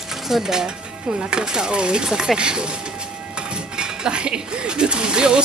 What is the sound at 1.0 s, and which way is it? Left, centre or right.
Speech, right.